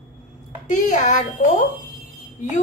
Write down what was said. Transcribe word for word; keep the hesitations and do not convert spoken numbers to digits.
T R O U.